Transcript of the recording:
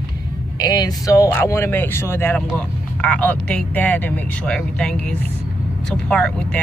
And so I want to make sure that I update that and make sure everything is to part with that.